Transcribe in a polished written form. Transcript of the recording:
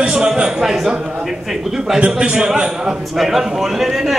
Swartak. Dipti Swartak. बोलने देना।